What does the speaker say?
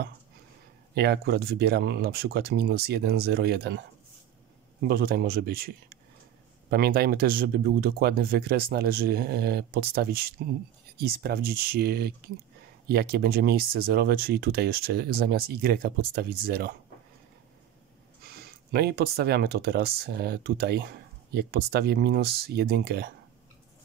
Ja akurat wybieram na przykład minus 1, 0, 1, bo tutaj może być. Pamiętajmy też, żeby był dokładny wykres, należy podstawić i sprawdzić, jakie będzie miejsce zerowe, czyli tutaj jeszcze zamiast y podstawić 0. No i podstawiamy to teraz tutaj. Jak podstawię minus jedynkę.